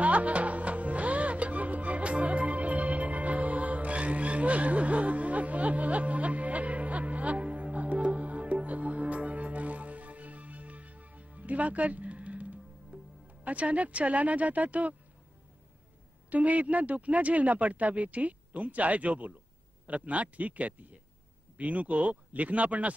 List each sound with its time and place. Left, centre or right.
0.0 s music: right
13.4 s speech: right
16.3 s speech: right